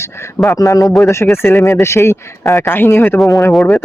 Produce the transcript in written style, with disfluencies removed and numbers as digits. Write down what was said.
বা আপনার 90 দশকের ছেলে মেয়েদের সেই কাহিনী হয়তো বা মনে পড়বে।